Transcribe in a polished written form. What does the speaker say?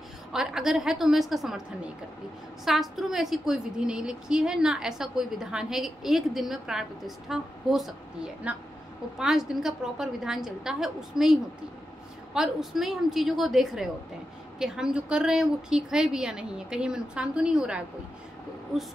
और अगर है तो मैं इसका समर्थन नहीं करती। शास्त्रों में ऐसी कोई विधि नहीं लिखी है, ना ऐसा कोई विधान है कि एक दिन में प्राण प्रतिष्ठा हो सकती है ना। वो 5 दिन का प्रॉपर विधान चलता है, उसमें ही होती है और उसमें ही हम चीज़ों को देख रहे होते हैं कि हम जो कर रहे हैं वो ठीक है भी या नहीं है, कहीं हमें नुकसान तो नहीं हो रहा है कोई। तो उस।